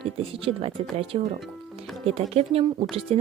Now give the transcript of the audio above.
2023 року. Літаки в ньому участі не